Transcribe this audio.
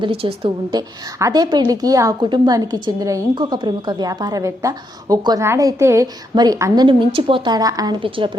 చేస్తూ ఉంటే అదే పెళ్లికి ఆ కుటుంబానికి చెందిన ఇంకొక ప్రముఖ వ్యాపారవేత్త ఒక్కనాడైతే మరి అన్నను మించిపోతాడా అని అనిపించిన.